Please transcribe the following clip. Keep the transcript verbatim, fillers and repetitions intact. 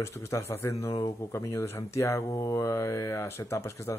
Isto que estás facendo co Camiño de Santiago, eh, as etapas que estás.